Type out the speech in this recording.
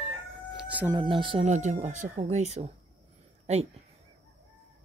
Sunod ng sunod yung aso ko, guys, oh. Ay.